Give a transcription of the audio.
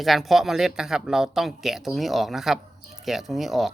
การเพาะเมล็ดนะครับ เราต้องแกะตรงนี้ออกนะครับ แกะตรงนี้ออก